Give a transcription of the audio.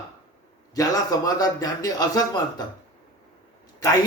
ज्याला समाजात ज्ञान नाही असंच मानतात. काही.